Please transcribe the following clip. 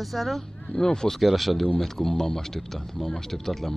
Nu a fost chiar așa de umed cum m-am așteptat. M-am așteptat la